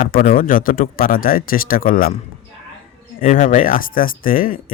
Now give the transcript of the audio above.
তারপরেও যতটুকু পারা যায় চেষ্টা করলাম। এভাবে আস্তে আস্তে।